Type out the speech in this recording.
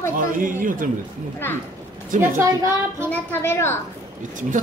あ、いいよ、全部。もういい。全部。野菜がみんな食べろ。みんな。